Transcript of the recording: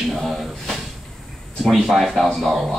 Of $25,000.